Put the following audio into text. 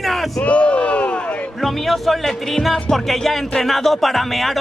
Lo mío son letrinas porque ya he entrenado para mear.